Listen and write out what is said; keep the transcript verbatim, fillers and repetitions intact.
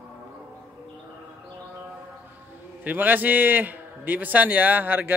Terima kasih. Dipesan ya harga.